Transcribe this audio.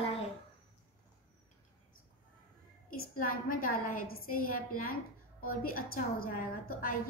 है, इस प्लांट में डाला है, जिससे यह प्लांट और भी अच्छा हो जाएगा। तो आइए।